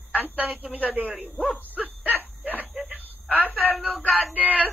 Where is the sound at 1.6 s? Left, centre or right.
Right.